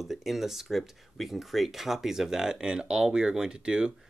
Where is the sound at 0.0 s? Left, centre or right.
Centre.